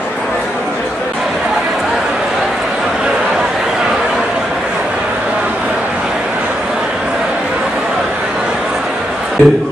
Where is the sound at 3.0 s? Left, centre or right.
Centre.